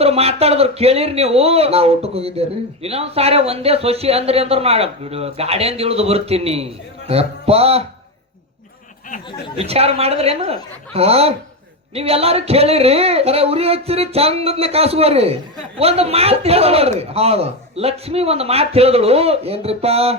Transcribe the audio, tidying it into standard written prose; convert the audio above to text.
ಮಾತಾಡಿದ್ರು ಕೇಳಿರ್ ನೀವು. ನಾ ಊಟಕ್ಕೆ ಹೋಗಿದ್ದೆ ರೀ. ಇನ್ನೊಂದ್ ಸಾರಿ ಒಂದೇ ಸೊಸಿ ಅಂದ್ರಿ ಅಂದ್ರ ನಾ ಗಾಡಿಯಿಂದ ಇಳಿದು ಬರ್ತೀನಿ. ಯಪ್ಪ. ವಿಚಾರ ಮಾಡಿದ್ರೇನು? ಹಾ. ನೀವೆಲ್ಲಾರು ಕೇಳಿರಿ. ಖರೆ ಉರಿ ಹಚ್ಚಿರಿ, ಚಂದದ್ನ ಕಾಸುವರಿ. ಒಂದ್ ಮಾತು ಹೇಳಿದಳು. ಹೌದು. ಲಕ್ಷ್ಮಿ ಒಂದ್ ಮಾತು ಹೇಳಿದಳು. ಏನ್ರಿಪ್ಪ?